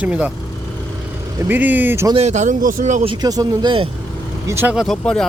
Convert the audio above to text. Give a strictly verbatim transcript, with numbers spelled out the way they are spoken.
입니다. 미리 전에 다른 거 쓰려고 시켰었는데 이 차가 덧발이.